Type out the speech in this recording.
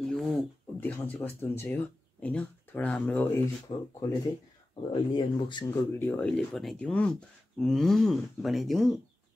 यो देखाउँछु कस्तो हुन्छ यो हैन। थोडा हाम्रो खोलेको थिएँ, अब अहिले अनबक्सिङको भिडियो अहिले बनाइदिउँ।